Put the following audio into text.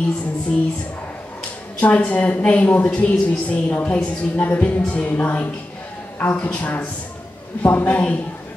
And seas. Try to name all the trees we've seen or places we've never been to, like Alcatraz, Bombay.